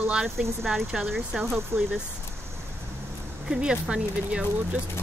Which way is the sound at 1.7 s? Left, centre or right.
Right.